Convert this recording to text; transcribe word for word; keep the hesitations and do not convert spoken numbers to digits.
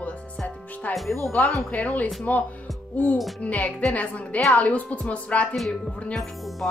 Da se setim šta je bilo. Uglavnom krenuli smo u negde, ne znam gde, ali usput smo svratili u Vrnjačku.